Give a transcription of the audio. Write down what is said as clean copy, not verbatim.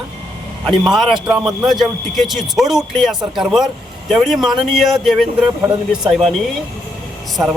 आणि महाराष्ट्रामधनं ज्यावेळी टीकेची झोड उठली या सरकारवर, त्यावेळी माननीय देवेंद्र फडणवीस साहेबांनी सर्व.